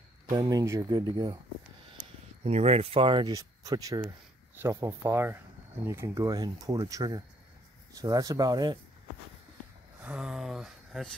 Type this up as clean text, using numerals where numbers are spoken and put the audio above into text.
That means you're good to go. When you're ready to fire, just put yourself on fire and you can go ahead and pull the trigger. So that's about it. That's